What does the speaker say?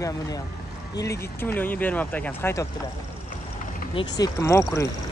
Buni ham 52 millionga bermabdi akamiz, qaytyaptilar. Nexia 2 мокрый.